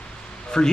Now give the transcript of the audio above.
For